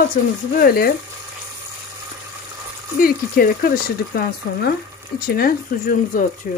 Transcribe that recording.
Salçamızı böyle bir iki kere karıştırdıktan sonra içine sucuğumuzu atıyoruz.